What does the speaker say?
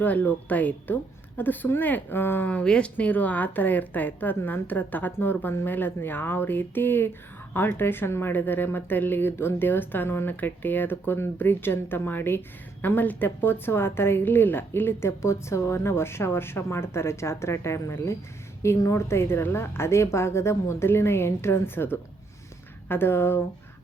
ಅಲ್ಲಿ ಹೋಗ್ತಾ ಇತ್ತು. ಅದು ಸುಮ್ಮನೆ ವೇಸ್ಟ್ ನೀರು ಆ ಥರ ಇರ್ತಾಯಿತ್ತು. ಅದು ನಂತರ ತಾತನವ್ರು ಬಂದಮೇಲೆ ಅದನ್ನ ಯಾವ ರೀತಿ ಆಲ್ಟ್ರೇಷನ್ ಮಾಡಿದ್ದಾರೆ, ಮತ್ತು ಅಲ್ಲಿ ಒಂದು ದೇವಸ್ಥಾನವನ್ನು ಕಟ್ಟಿ ಅದಕ್ಕೊಂದು ಬ್ರಿಡ್ಜ್ ಅಂತ ಮಾಡಿ. ನಮ್ಮಲ್ಲಿ ತೆಪ್ಪೋತ್ಸವ ಆ ಥರ ಇರಲಿಲ್ಲ. ಇಲ್ಲಿ ತೆಪ್ಪೋತ್ಸವವನ್ನು ವರ್ಷ ವರ್ಷ ಮಾಡ್ತಾರೆ ಜಾತ್ರೆ ಟೈಮ್ನಲ್ಲಿ. ಈಗ ನೋಡ್ತಾ ಇದ್ದೀರಲ್ಲ, ಅದೇ ಭಾಗದ ಮೊದಲಿನ ಎಂಟ್ರೆನ್ಸ್ ಅದು. ಅದು.